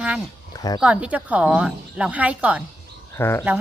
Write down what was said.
ท่าน ครับ ก่อนที่จะขอเราให้ก่อน ฮะ เรา